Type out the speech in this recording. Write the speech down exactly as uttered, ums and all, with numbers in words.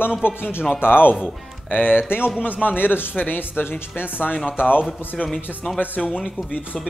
Falando um pouquinho de nota-alvo, é, tem algumas maneiras diferentes da gente pensar em nota-alvo e possivelmente esse não vai ser o único vídeo sobre